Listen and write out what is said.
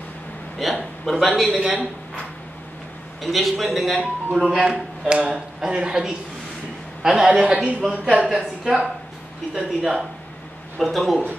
Ya, berbanding dengan engagement dengan golongan ahli hadis. Kerana ahli hadis mengekalkan sikap kita tidak bertembung.